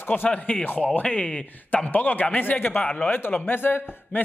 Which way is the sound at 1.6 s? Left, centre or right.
Left.